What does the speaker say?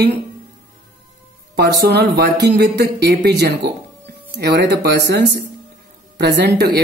Personnel working with AP Genco, ఎవరైతే persons present.